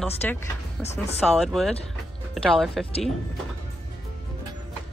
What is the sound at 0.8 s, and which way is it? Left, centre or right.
Speech, left.